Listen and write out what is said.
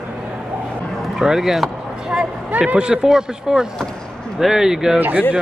Try it again. Okay, push it forward, push it forward. There you go. Good job.